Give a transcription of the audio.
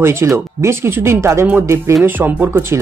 হয়েছিল। বেশ কিছুদিন তাদের মধ্যে প্রেমের সম্পর্ক ছিল।